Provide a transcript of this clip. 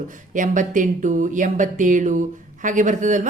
88, 87 ಹಾಗೆ ಬರ್ತದಲ್ವಾ?